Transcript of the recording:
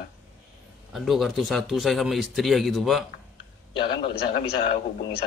Aduh, kartu satu saya sama istri ya gitu, Pak. Ya kan Bapak di sana kan bisa hubungi.